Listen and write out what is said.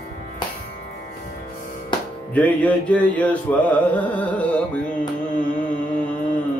Jaya Jaya Swami.